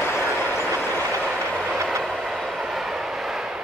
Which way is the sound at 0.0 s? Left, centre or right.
Left.